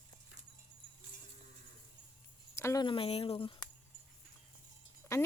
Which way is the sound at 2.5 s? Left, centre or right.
Centre.